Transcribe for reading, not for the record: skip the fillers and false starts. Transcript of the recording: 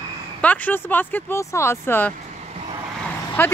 Bak şurası basketbol sahası. Hadi.